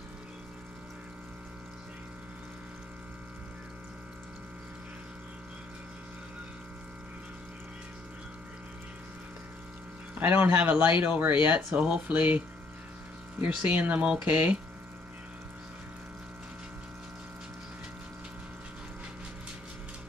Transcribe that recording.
I don't have a light over it yet, so hopefully you're seeing them okay.